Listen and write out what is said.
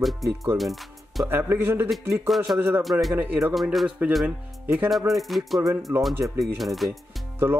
Click করবেন। তো অ্যাপ্লিকেশনটিতে click করার সাথে সাথে আপনারা এখানে এরকম ইন্টারফেস পেয়ে যাবেন। এখানে আপনারা ক্লিক করবেন লঞ্চ অ্যাপ্লিকেশনেতে। তো।